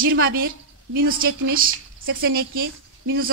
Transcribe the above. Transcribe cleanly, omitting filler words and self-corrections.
21 -70 82 минус.